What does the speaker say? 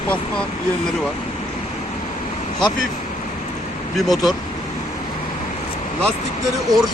Basma yerleri var. Hafif bir motor. Lastikleri orijinal.